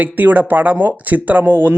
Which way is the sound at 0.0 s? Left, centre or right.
Right.